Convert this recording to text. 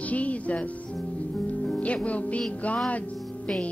Jesus. It will be God's baby.